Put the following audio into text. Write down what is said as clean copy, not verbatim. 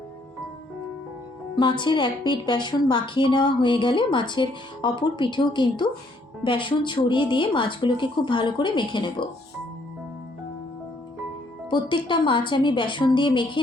মাছের এক পিঠ বেসন মাখিয়ে নেওয়া হয়ে গেলে মাছের অপর পিঠেও কিন্তু বেসন ছড়িয়ে দিয়ে মাছগুলোকে খুব ভালো করে মেখে নেব। প্রত্যেকটা মাছ আমি বেসন দিয়ে মেখে।